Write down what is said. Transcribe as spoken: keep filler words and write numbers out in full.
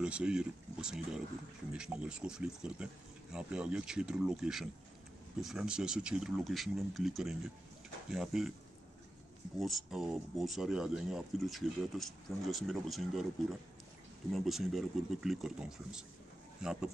ऐसे ये बसई दारापुर रमेश नगर, इसको फ्लिप करते हैं। यहाँ पे आ गया क्षेत्र लोकेशन। तो फ्रेंड्स जैसे क्षेत्र लोकेशन में हम क्लिक करेंगे तो यहाँ पे बहुत बहुत सारे आ जाएंगे आपके जो क्षेत्र है। तो फ्रेंड्स जैसे मेरा बसई दारापुर है तो मैं बसई दारापुर पर क्लिक करता हूँ। फ्रेंड्स यहाँ पे।